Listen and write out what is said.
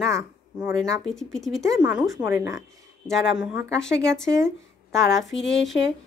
না, মরে না, পৃথিবীতে মানুষ মরে না। যারা মহাকাশে গেছে তারা ফিরে এসে।